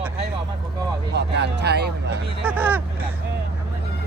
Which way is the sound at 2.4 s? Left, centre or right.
Centre.